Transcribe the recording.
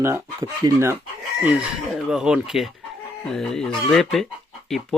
Коптільня із вагонки із липи і.